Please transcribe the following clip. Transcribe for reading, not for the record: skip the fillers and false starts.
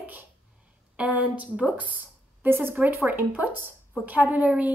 And books. This is great for input, vocabulary.